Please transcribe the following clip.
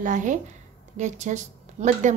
आहे. गॅसच्या मध्यम.